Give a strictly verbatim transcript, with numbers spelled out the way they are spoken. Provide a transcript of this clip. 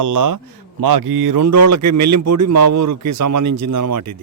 వల్ల మాకు ఈ రెండోళ్ళకి మెల్లింపూడి మా ఊరికి సంబంధించింది అనమాట ఇది.